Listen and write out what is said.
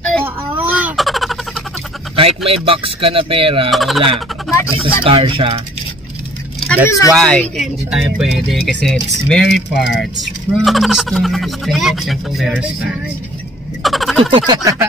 Oo. Kahit may box ka na pera, wala. Nasa star siya. That's why hindi tayo pwede kasi it's very far. It's from the stars, twinkle, twinkle, little stars.